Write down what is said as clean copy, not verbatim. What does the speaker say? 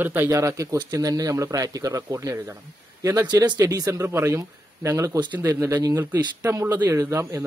തയ്യാറാക്കിയ ക്വസ്റ്റ്യൻ തന്നെ നമ്മൾ പ്രാക്ടിക്കൽ റെക്കോർഡിന് എഴുതണം. എന്നാൽ ചില സ്റ്റഡി സെന്റർ പറയും, ഞങ്ങൾ ക്വസ്റ്റ്യൻ തരുന്നില്ല, നിങ്ങൾക്ക് ഇഷ്ടമുള്ളത് എഴുതാം എന്ന്.